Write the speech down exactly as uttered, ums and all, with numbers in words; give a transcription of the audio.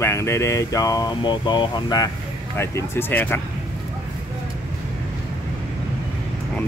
Vàng đê đê cho mô tô Honda tại tiệm sửa xe Khánh.